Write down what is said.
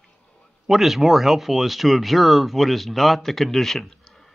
What is more helpful is to observe what is not the condition.